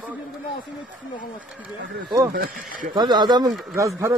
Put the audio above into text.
Birbirine alsın götürsün lokomotif gibi ya. O tabii adamın gaz para.